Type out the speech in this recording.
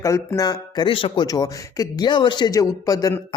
કલ્પના કરી શકો છો કે ગયા વર્ષે જે ઉત્પાદન.